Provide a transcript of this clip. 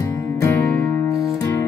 (no speech)